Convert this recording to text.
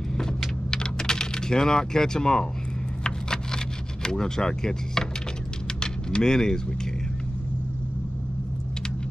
Cannot catch them all. But we're gonna try to catch as many as we can.